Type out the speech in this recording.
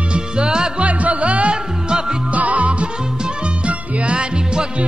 Se vuoi goder la vita, vieni qua giù.